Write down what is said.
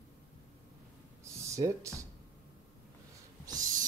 Sit.